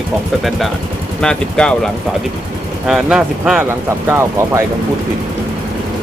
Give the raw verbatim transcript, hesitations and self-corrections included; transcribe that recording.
ของ standard หน้า สิบเก้า หลัง สามสิบอ่าหน้า สิบห้า หลัง สามสิบเก้า ขออภัยครับพูดผิด